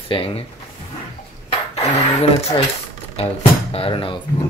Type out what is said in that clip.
Thing. And then we're gonna try, I don't know if you can.